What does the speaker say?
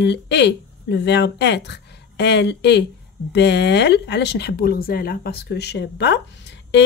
Est, le verbe être. Elle est belle. علاش نحبوا الغزالة؟ Parce que شابة.